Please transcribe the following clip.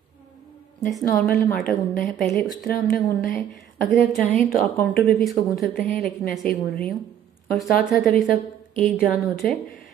जैसे नॉर्मल हम आटा गूंदना है पहले उस तरह हमने गूंदना है। अगर आप चाहें तो आप काउंटर पे भी इसको गूंद सकते हैं, लेकिन मैं ऐसे ही गूंद रही हूँ। और साथ साथ अभी सब एक जान हो जाए।